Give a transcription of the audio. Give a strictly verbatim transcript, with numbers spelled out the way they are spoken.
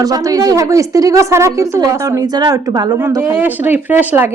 স্ত্রী গো ছাড়া কিন্তু তাও নিজেরাও একটু ভালো মন্দ বেশ রিফ্রেশ লাগে।